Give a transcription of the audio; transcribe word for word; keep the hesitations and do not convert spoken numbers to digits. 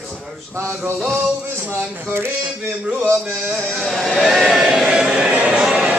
Magalo v'zman kariv imru amen.